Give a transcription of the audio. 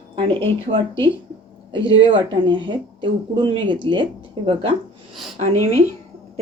आणि एक वाटी हिरवे वाटाणे आहेत, ते उकडून मी घेतले आहेत, हे बघा. आणि मी